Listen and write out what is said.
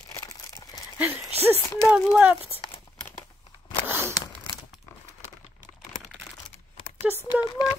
And there's just none left. Just none left.